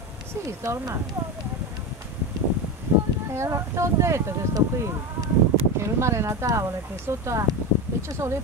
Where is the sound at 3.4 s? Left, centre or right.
Right.